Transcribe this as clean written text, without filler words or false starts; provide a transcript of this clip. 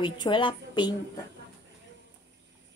Habichuela pinta.